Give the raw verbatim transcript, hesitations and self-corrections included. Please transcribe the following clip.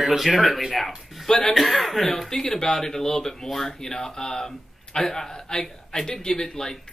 Legitimately now. But I mean, you know, thinking about it a little bit more, you know, um, I, I, I, I did give it like.